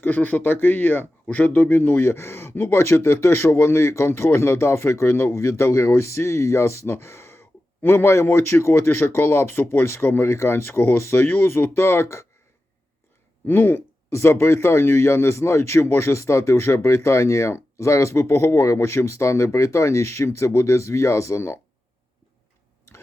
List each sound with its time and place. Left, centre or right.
0.0 s speech: left
13.5 s speech: left
14.1 s speech: left